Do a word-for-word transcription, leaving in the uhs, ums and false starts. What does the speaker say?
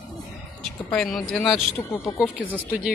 Чокопай, ну двенадцать штук в упаковке за сто девять.